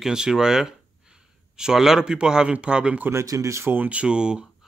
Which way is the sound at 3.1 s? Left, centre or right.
Right.